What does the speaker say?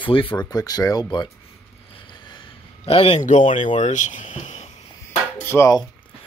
Hopefully for a quick sale, but that didn't go anywhere. So